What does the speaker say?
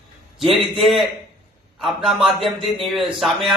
જે રીતે આપના માધ્યમથી સામે.